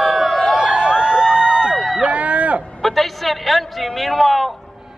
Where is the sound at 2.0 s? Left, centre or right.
Right.